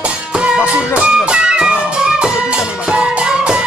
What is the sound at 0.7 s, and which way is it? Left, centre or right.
Music, right.